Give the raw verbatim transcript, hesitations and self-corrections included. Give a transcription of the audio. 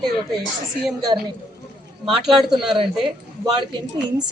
ఒక ex CM గారిని మాట్లాడుతున్నారంటే వాడికి ఎంత.